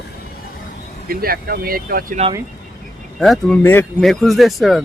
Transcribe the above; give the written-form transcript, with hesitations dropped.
কিন্তু একটা মেয়ে দেখতে পাচ্ছি না আমি। হ্যাঁ, তুমি মেয়ে মেয়ে খুঁজতে এসছো?